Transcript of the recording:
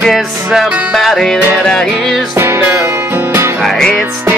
Just somebody that I used to know. It's